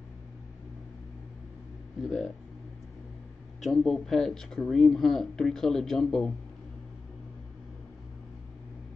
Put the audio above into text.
Look at that. Jumbo patch, Kareem Hunt, 3-color jumbo.